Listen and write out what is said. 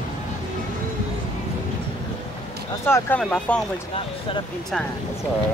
I saw it coming. My phone was not set up in time. That's all right.